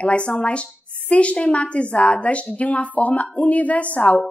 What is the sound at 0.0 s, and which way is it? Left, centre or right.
A woman's voice, left.